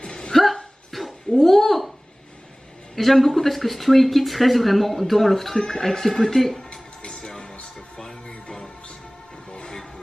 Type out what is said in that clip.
Ah oh, j'aime beaucoup parce que Stray Kids reste vraiment dans leur truc avec ce côté. The sound monster finally evolves. More people.